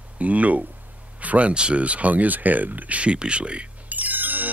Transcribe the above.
No. Francis hung his head sheepishly.